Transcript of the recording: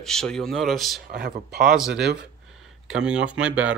So you'll notice I have a positive coming off my battery.